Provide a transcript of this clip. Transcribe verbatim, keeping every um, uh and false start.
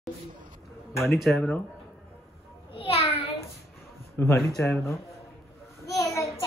वानी चाय बनाओ, वानी चाय बनाओ। ये लो।